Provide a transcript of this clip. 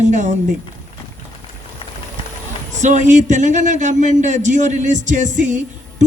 ఉంది. సో ఈ Telangana government GO release చేసి.